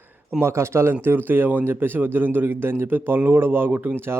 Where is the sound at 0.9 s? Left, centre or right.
Right.